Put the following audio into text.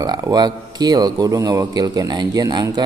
Wakil kudu ngawakilkeun anjeun angka.